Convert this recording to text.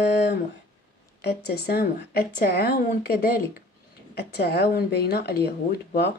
التسامح، التعاون كذلك، التعاون بين اليهود.